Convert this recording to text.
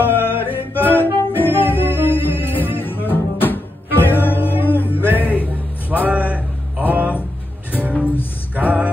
But me. You may fly off to sky.